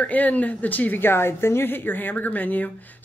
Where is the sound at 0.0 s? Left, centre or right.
Left.